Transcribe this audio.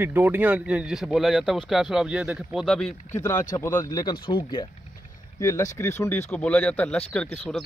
डोडियाँ जिसे बोला जाता है उसका आप ये देखें, पौधा भी कितना अच्छा पौधा, लेकिन सूख गया। ये लश्करी सुंडी इसको बोला जाता है, लश्कर की सूरत।